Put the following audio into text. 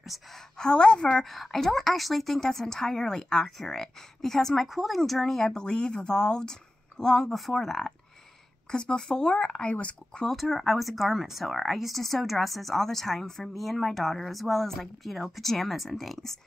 However, I don't actually think that's entirely accurate because my quilting journey, I believe, evolved long before that. Because before I was a quilter, I was a garment sewer. I used to sew dresses all the time for me and my daughter, as well as, like, you know, pajamas and things.